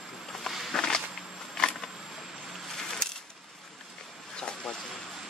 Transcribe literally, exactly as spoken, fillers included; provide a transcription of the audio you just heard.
ចប់បាត់។